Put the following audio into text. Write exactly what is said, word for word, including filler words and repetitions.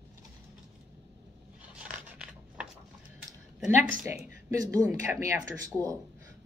The next day, Miss Bloom kept me after school.